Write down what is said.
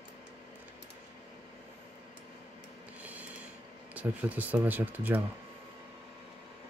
Chcę przetestować, jak to działa.